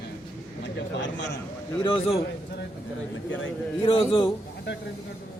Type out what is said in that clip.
ఈరోజు.